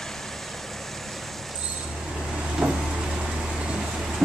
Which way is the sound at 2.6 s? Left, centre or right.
Right.